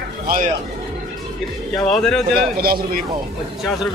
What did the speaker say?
हाँ भैया। क्या भाव दे रहे हो जलेबी? 50 रुपये की पाव। 50 रुपये।